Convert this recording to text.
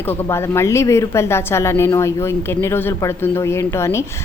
ఒక బాధ, మళ్ళీ 1000 రూపాయలు దాచాలా నేను, అయ్యో ఇంకెన్ని రోజులు పడుతుందో ఏంటో అని.